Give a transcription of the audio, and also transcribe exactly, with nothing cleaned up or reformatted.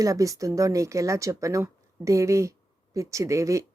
లభిస్తుందో నీకెలా చెప్పను దేవి, పిచ్చి దేవి.